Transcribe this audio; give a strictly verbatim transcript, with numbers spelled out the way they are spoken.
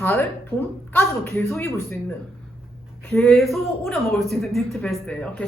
가을, 봄까지도 계속 입을 수 있는, 계속 우려 먹을 수 있는 니트 베스트예요.